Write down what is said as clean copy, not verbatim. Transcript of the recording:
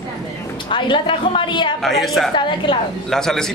Ahí la trajo María, por ahí está de aquel lado. La salecita.